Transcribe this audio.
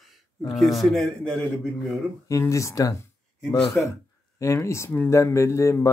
Ülkesi nereli bilmiyorum. Hindistan. Hindistan. Bak, hem isminden belli hem.